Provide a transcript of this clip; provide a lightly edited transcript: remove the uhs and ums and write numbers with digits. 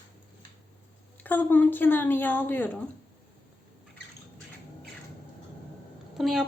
Kalıbımın kenarını yağlıyorum. Bunu